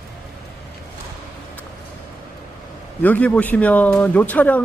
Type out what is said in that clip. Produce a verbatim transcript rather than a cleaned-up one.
여기 보시면 요 차량.